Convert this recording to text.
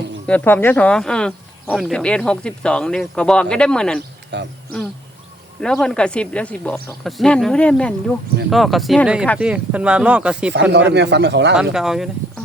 เกิดพร้อมยายถอ อืม61 62นี่ก็บอกก็ได้มื้อนั้น ครับ อืมแล้วเพิ่นกระซิบแล้วสิบอกดอก กระซิบ แม่นอยู่เด้แม่นอยู่ รอกระซิบได้ แม่นคัก FC เพิ่นว่ารอกระซิบ ฝันเขาได้แม่ฝันกับเขาล่า ฝันก็เอาอยู่เด้